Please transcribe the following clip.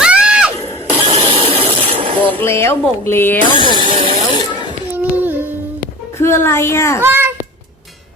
บอกแล้วบอกแล้วบอกแล้ว ที่นี่ คืออะไรอ่ะ